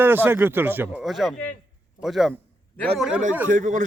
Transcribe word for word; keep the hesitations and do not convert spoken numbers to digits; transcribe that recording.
Arasına götüreceğim. Hocam, hocam ben öyle keyfi konuş.